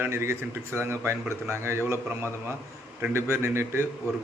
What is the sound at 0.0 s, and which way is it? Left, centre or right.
A man's voice, right.